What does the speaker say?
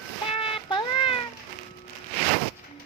Tapon.